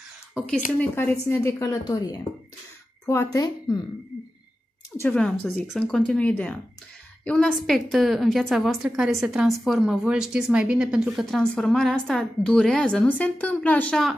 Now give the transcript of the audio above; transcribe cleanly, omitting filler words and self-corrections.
O chestiune care ține de călătorie. Poate, ce vreau să zic, să-mi continui ideea. E un aspect în viața voastră care se transformă. Voi îl știți mai bine pentru că transformarea asta durează. Nu se întâmplă așa.